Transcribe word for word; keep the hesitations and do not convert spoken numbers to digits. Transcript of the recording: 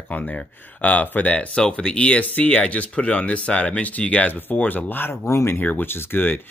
On there uh, for that. So for the E S C, I just put it on this side. I mentioned to you guys before, there's a lot of room in here, which is good.